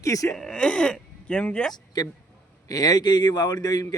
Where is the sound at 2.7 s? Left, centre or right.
Left.